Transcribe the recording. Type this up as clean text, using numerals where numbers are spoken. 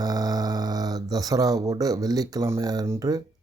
தசராவோடு வெள்ளிக்கிழமை அன்று.